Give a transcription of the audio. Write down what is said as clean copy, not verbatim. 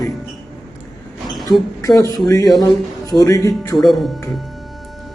துற்ற சுழியனல் சொருகிச் சுடருற்று.